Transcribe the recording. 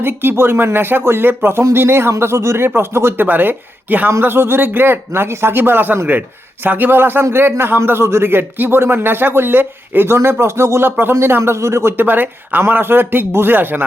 কি পরিমাণ নেশা করলে প্রথম দিনেই হামজা চৌধুরীর প্রশ্ন করতে পারে কি হামজা চৌধুরী গ্রেট নাকি সাকিব আল হাসান গ্রেট, সাকিব আল হাসান গ্রেট না হামজা চৌধুরী গ্রেট? কি পরিমাণ নেশা করলে এই ধরনের প্রশ্নগুলো প্রথম দিনে হামজা চৌধুরী করতে পারে, আমার আসলে ঠিক বুঝে আসে না।